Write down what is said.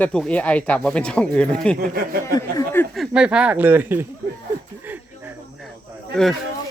จะถูก AI จับว่าเป็นช่องอื่นไหม ไม่พากเลย เออ